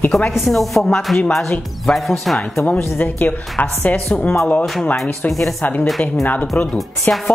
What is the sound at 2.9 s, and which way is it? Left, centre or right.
Speech, left.